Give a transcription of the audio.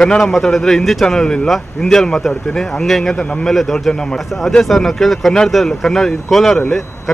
ಕನ್ನಡ ಮಾತಾಡಿದ್ರೆ ಹಿಂದಿ ಚಾನಲ್ ಇಲ್ಲ, ಹಿಂದಿಯಲ್ಲಿ ಮಾತಾಡ್ತೀನಿ ಹಂಗೆ ಹಿಂಗೆ ಅಂತ ನಮ್ಮ ಮೇಲೆ ದೌರ್ಜನ್ಯ ಮಾಡಿ. ಅದೇ ಸರ್ ನಾವು ಕೇಳಿದ ಕನ್ನಡದಲ್ಲಿ, ಕನ್ನಡ ಇದು ಕೋಲಾರಲ್ಲಿ.